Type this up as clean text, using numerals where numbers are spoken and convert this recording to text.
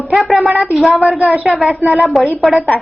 मोठ्या प्रमाणात युवा वर्ग अशा व्यसनाला बळी पडत आहे.